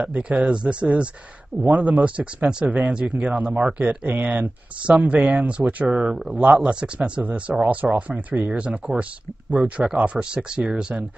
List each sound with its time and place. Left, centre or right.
0.0 s speech: centre
6.3 s speech: right